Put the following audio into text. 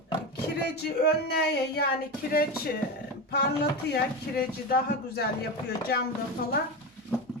Kireci önleye, yani kireç parlatıya, kireci daha güzel yapıyor camda falan.